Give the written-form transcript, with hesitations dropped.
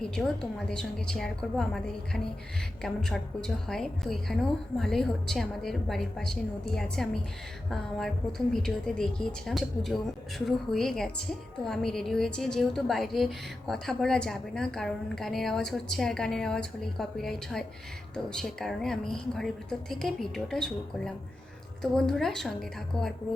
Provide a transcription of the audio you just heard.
Video তোমাদের সঙ্গে share করব, আমাদের এখানে কেমন ছট পুজো হয়। তো এখানেও ভালোই হচ্ছে। আমাদের বাড়ির পাশে নদী আছে, আমি আমার প্রথম ভিডিওতে দেখিয়েছিলাম। পুজো শুরু হয়ে গেছে, তো আমি রেডি হয়েছি। যেহেতু বাইরে কথা বলা যাবে না, কারণ গানের আওয়াজ হচ্ছে, আর গানের আওয়াজ হলেই কপিরাইট হয়, তো সে কারণে আমি ঘরের ভিতর থেকে ভিডিওটা শুরু করলাম। তো বন্ধুরা সঙ্গে থাকো আর পুরো।